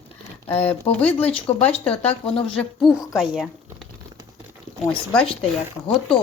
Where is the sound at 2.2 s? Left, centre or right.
Left.